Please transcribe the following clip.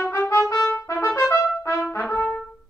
(no speech)